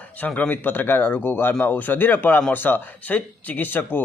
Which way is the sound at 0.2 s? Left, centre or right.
Left.